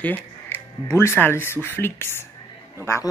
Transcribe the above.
Ok. Boul sa li sou Flix. Nou pa.